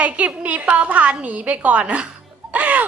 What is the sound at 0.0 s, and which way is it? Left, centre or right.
A woman's voice, right.